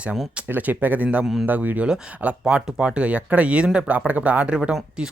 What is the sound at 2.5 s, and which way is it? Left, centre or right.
Speech, centre.